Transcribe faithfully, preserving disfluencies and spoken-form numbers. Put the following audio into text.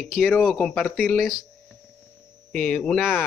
Quiero compartirles eh, una